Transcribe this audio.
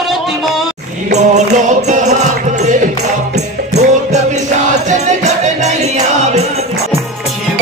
तीनों लोक हांकते कांपे, भूत पिशाच निकट नहीं आवे।